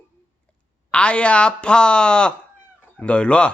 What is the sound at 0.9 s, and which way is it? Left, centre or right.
A man's voice, left.